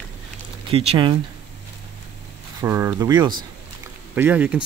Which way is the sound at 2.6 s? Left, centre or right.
Centre.